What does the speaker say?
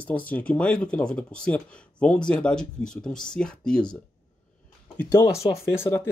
Estão assistindo aqui, mais do que 90% vão deserdar de Cristo, eu tenho certeza. Então a sua fé será